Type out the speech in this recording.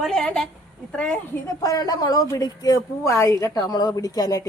അതുപോലെ വേണ്ടേ ഇത്രയും ഇതിപ്പോൾ വേണ്ട മുളക് പൂവായി കേട്ടോ, മുളക് പിടിക്കാനായിട്ട്.